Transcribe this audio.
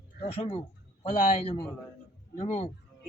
দশম ফলায় নম নমো।